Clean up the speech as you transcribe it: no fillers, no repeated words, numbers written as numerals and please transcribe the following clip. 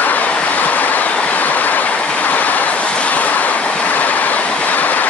(no speech)